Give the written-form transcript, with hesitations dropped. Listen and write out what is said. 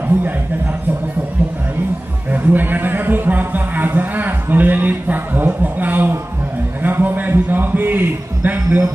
ผู้ใหญ่จะทำสกปรกตรงไหน ช่วยกันนะครับเพื่อความสะอาดสะอ้านบริเวณริมฝั่งโขงของเรา ใช่ นะครับพ่อแม่พี่น้องที่นั่งเรือ